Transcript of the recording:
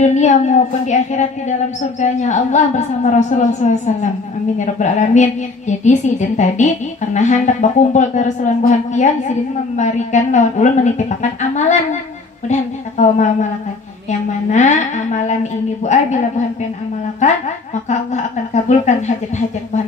Dunia maupun di akhirat di dalam surganya Allah bersama Rasulullah SAW. Amin ya rabbal alamin. Jadi sidin tadi karena hendak bakumpul terus lawan buhan pian, sidin memberikan lawan ulun menitipakan amalan. Mudahan kita kawa maamalakan. Yang mana amalan ini, Bu ai, bila buhan pian amalakan, maka Allah akan kabulkan hajat-hajat buhan.